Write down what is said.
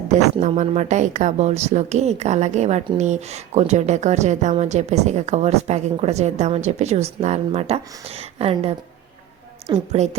సర్దేస్తున్నాం అనమాట ఇక బౌల్స్లోకి. ఇక అలాగే వాటిని కొంచెం డెకర్ చేద్దామని చెప్పేసి ఇక కవర్స్ ప్యాకింగ్ కూడా చేద్దామని చెప్పి చూస్తున్నారనమాట. అండ్ ఇప్పుడైతే.